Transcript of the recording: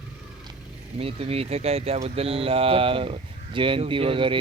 म्हणजे तुम्ही इथे काय त्याबद्दल जयंती वगैरे?